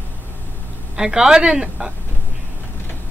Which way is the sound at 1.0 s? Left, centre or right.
Centre.